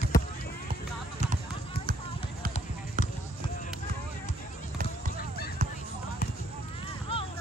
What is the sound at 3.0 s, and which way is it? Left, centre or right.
Basketball bounce, right.